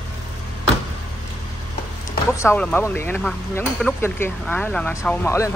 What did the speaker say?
Cốp sau là mở bằng điện anh em ha, nhấn cái nút trên kia đấy, là đằng sau mở lên.